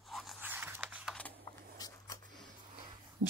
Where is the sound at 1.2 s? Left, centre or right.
Centre.